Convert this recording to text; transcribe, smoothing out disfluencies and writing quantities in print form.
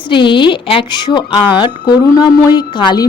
Shri 108 Karunamoyee Kali.